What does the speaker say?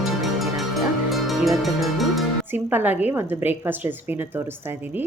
ಚೆನ್ನಾಗಿದ್ದೀರಾ ಅಂತ. ಇವತ್ತು ನಾನು ಸಿಂಪಲ್ಲಾಗಿ ಒಂದು ಬ್ರೇಕ್ಫಾಸ್ಟ್ ರೆಸಿಪಿನ ತೋರಿಸ್ತಾ ಇದ್ದೀನಿ.